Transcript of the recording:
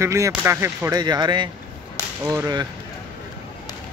लिए पटाखे फोड़े जा रहे हैं और।